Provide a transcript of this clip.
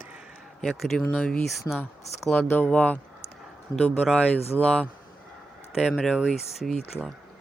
як рівновісна складова добра і зла, темряви і світла.